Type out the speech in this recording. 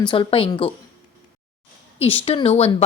ಒಂದು ಸ್ವಲ್ಪ ಇಂಗು. ಇಷ್ಟನ್ನು ಒಂದು.